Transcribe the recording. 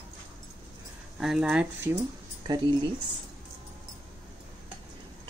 I'll add few curry leaves.